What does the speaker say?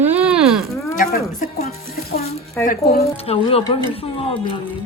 약간 새콤 새콤 달콤. 야, 우리가 벌써 숭어업이라니.